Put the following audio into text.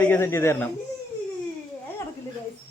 Send ചെയ്ത് തരണം. അത് നടക്കില്ല guys.